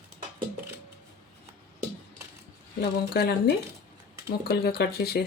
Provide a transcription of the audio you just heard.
ఇలా వంకాయలన్నీ ముక్కలుగా కట్ చేసి.